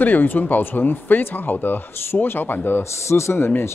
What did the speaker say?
这里有一尊保存非常好的缩小版的狮身人面像。